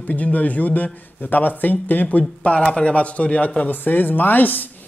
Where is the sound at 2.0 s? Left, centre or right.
Left.